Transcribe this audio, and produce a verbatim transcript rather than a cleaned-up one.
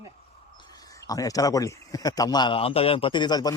ಅವನು ಎಷ್ಟಾರ ಕೊಡಲಿ ತಮ್ಮ ಅಂತ. ಪ್ರತಿ ದಿವಸ ಬಂದು.